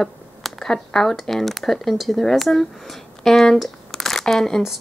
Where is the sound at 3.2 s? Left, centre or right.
Centre.